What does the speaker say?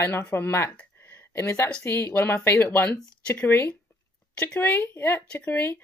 Liner from MAC, and it's actually one of my favorite ones, Chicory. Chicory? Yeah, Chicory.